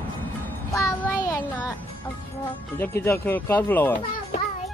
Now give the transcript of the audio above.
এটা কি কাৰ ফ্লাৱাৰ?